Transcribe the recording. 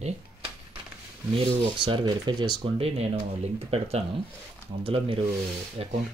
మీరు ఒకసారి వెరిఫై చేసుకోండి. నేను లింక్ పెడతాను, అందులో మీరు అకౌంట్.